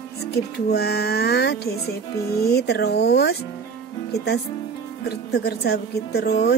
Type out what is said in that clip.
Skip 2 DCB, terus kita bekerja begitu terus.